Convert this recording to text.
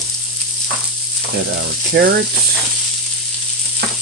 Add our carrots.